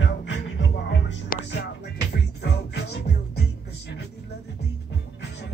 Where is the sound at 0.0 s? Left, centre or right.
Left.